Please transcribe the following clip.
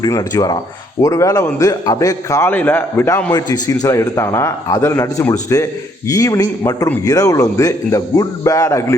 நடிச்சு வரான். ஒருவேளை வந்து அப்படியே காலையில் விடாமுயற்சி சீன்ஸ் எல்லாம் எடுத்தாங்கன்னா அதில் நடித்து முடிச்சுட்டு ஈவினிங் மற்றும் இரவுல வந்து இந்த good bad ugly.